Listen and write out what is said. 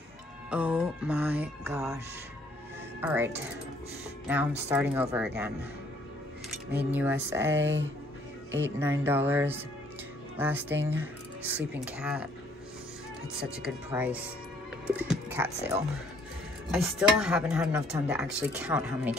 Oh my gosh. All right, now I'm starting over again. Made in USA, $8, $9. Lasting sleeping cat. That's such a good price. Cat sale. I still haven't had enough time to actually count how many